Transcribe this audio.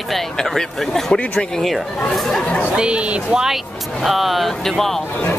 Everything. What are you drinking here? The white Duvel.